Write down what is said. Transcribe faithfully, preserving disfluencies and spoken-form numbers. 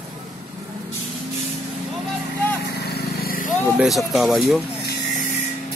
वो ले सकता है भाइयों।